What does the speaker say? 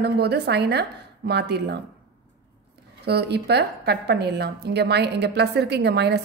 பண்ணும்போது சைனை மாற்றிடலாம். ஸோ இப்போ கட் பண்ணிடலாம். இங்கே ப்ளஸ் இருக்குது, இங்கே மைனஸ்.